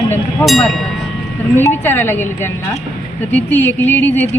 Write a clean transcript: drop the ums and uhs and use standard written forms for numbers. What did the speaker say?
त्यांचा फॉर्म भरतात. तर मी विचारायला गेले त्यांना, तर तिथली एक लेडीज आहे ती.